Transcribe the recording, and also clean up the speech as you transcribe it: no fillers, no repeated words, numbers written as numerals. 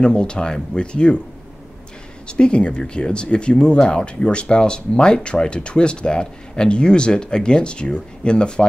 Minimal time with you. Speaking of your kids, if you move out, your spouse might try to twist that and use it against you in the fight.